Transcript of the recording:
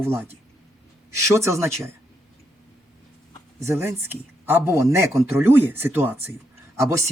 Владі. Що це означає? Зеленський або не контролює ситуацію, або